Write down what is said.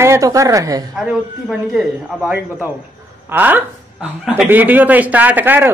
आया तो कर रहे हैं। अरे उतनी बन गए, अब आगे बताओ। आ? तो वीडियो तो स्टार्ट कर।